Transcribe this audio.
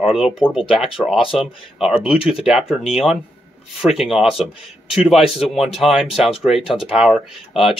Our little portable DACs are awesome. Our Bluetooth adapter, Neon, freaking awesome. Two devices at one time, sounds great, tons of power.